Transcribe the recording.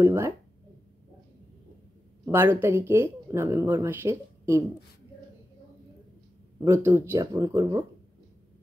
মঙ্গলবার 12 তারিখে নভেম্বর মাসের এই ব্রত উদযাপন করব।